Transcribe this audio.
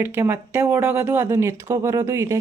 ಮತ್ತೆ ಓಡೋಗೋದು, ಅದನ್ನ ಎತ್ಕೊಬರೋದು, ಇದೇ.